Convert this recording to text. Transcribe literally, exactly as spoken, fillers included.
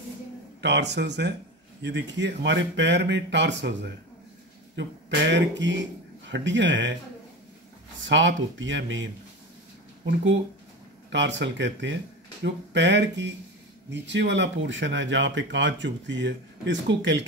Tarsals हैं, ये देखिए हमारे पैर में टार्सल्स हैं। जो पैर की हड्डियां हैं सात होती हैं मेन, उनको टार्सल कहते हैं। जो पैर की नीचे वाला पोर्शन है जहाँ पे कांच चुभती है, इसको कैल।